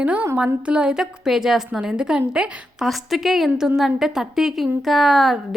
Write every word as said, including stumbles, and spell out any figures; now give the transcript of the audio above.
నేను మంత్లో అయితే పే చేస్తున్నాను. ఎందుకంటే ఫస్ట్కే ఎంత ఉందంటే థర్టీకి ఇంకా.